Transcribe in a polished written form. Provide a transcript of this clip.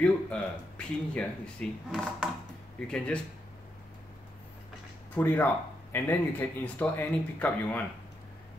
Build a pin here, you see, you can just put it out and then you can install any pickup you want.